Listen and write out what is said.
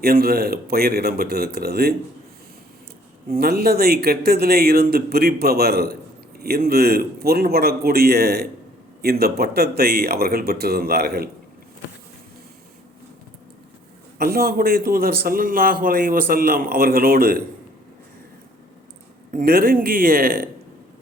என்ற பெயர் இடம்பெற்றிருக்கிறது. நல்லதை கெட்டதிலே இருந்து பிரிப்பவர் என்று பொருள்படக்கூடிய இந்த பட்டத்தை அவர்கள் பெற்றிருந்தார்கள். அல்லாஹுடைய தூதர் ஸல்லல்லாஹு அலைஹி வஸல்லம் அவர்களோடு நெருங்கிய